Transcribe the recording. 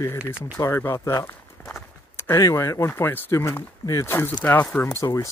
80s. I'm sorry about that. Anyway, at one point, Stewman needed to use the bathroom, so we